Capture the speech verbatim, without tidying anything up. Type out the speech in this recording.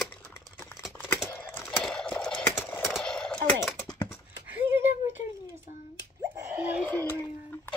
Oh wait. You never turn yours on. You never turn mine on.